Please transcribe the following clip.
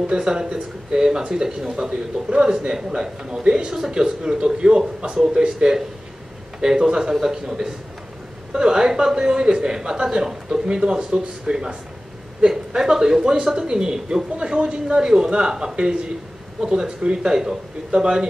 定されてついた機能かというと、これはですね、本来電子書籍を作るときを想定して、搭載された機能です。例えば iPad 用にですね、縦のドキュメントをまず一つ作ります。で、iPad を横にしたときに横の表示になるようなページも当然作りたいといった場合に、